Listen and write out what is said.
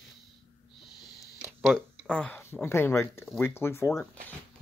But I'm paying like weekly for it.